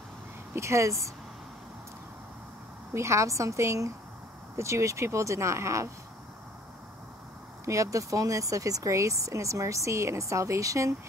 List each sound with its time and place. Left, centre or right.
0.6 s speech: right
2.9 s speech: right
7.6 s speech: right